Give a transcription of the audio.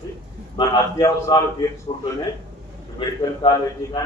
మన అత్యవసరాలు తీర్చుకుంటూనే medical college కానీ.